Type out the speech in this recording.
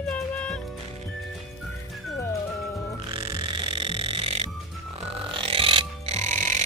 Mama. Wow.